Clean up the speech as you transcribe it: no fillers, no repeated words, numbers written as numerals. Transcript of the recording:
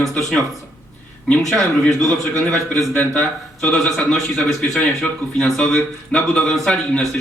Stoczniowca. Nie musiałem również długo przekonywać prezydenta co do zasadności zabezpieczenia środków finansowych na budowę sali gimnastycznej.